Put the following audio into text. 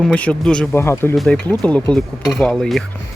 Тому що дуже багато людей плутало, коли купували їх.